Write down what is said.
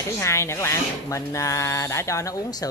Thứ hai nè các bạn, mình đã cho nó uống sữa.